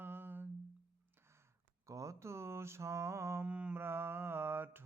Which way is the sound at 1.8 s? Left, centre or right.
Right.